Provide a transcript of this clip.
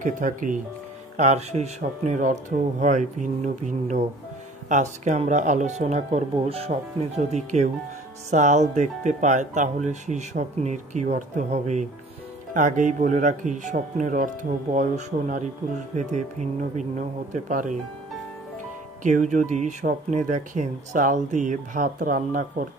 থাকি, আর সেই স্বপ্নের অর্থও হয় ভিন্ন ভিন্ন। আজকে আমরা আলোচনা করব স্বপ্নে যদি কেউ চাল দেখতে পায় তাহলে সেই স্বপ্নের কি অর্থ হবে। আগেই বলে রাখি, স্বপ্নের অর্থ বয়স ও নারী পুরুষ ভেদে ভিন্ন ভিন্ন হতে পারে। কেউ যদি স্বপ্নে দেখেন চাল দিয়ে ভাত রান্না।